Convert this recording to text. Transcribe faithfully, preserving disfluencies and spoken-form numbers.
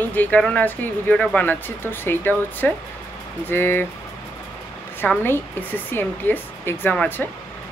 যেই কারণে আজকে এই ভিডিওটা বানাচ্ছি, তো সেইটা হচ্ছে যে সামনেই SSC MTS exam আছে।